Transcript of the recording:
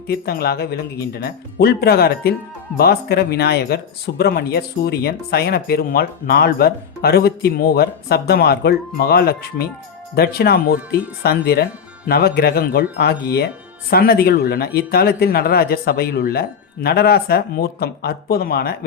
தீர்த்தங்களாக விளங்குகின்றன. உள்பிரகாரத்தில் பாஸ்கர விநாயகர், சுப்பிரமணியர், சூரியன், சயன பெருமாள், நால்வர், 63 சப்தமார்கள், மகாலட்சுமி, தட்சிணாமூர்த்தி, சந்திரன், நவகிரகங்கள் ஆகிய சன்னதிகள் உள்ளன. இத்தலத்தில் நடராஜர் சபையில் உள்ள நடராச மூர்த்தம் அற்புதமான.